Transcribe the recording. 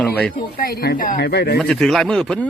ลงไป ถูกใต้ดินก็ ให้ใบใด มันจะถือลายมือเพิ่น